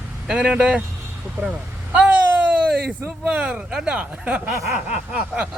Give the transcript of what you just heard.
എങ്ങനെയുണ്ട്? സൂപ്പറാണോ? ഓയ് സൂപ്പർ. കണ്ടാ?